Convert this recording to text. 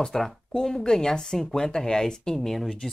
Mostrar como ganhar R$ 50 em menos de